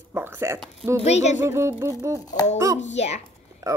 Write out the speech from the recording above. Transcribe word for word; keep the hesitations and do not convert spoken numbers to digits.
Box set. Boop, boop, boop, boop, boop, boop, boop. Oh yeah.